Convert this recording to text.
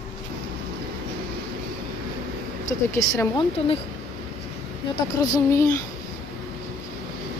Тут якийсь ремонт у них, я так розумію.